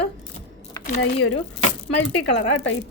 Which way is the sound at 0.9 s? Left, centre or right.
Left.